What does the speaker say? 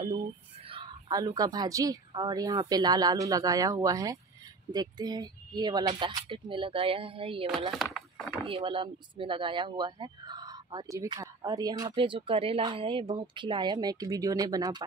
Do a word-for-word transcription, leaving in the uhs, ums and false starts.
आलू आलू का भाजी और यहाँ पे लाल आलू लगाया हुआ है। देखते हैं ये वाला बास्केट में लगाया है, ये वाला ये वाला उसमें लगाया हुआ है। और ये भी खा। और यहाँ पे जो करेला है ये बहुत खिलाया, मैं कि वीडियो नहीं बना पाया।